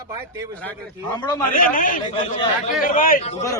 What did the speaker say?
સાંભળો મારી વાત. શંકરભાઈ.